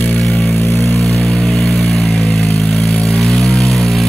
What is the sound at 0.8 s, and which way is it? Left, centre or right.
Vehicle, centre.